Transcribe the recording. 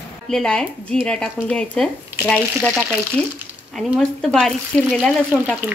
आपल्याला आहे जिरा टाकून घ्यायचं, राई सुद्धा टाकायची आणि मस्त बारीक चिरलेला लसूण टाकून.